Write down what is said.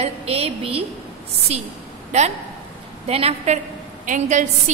ABC. Done. Then after angle C.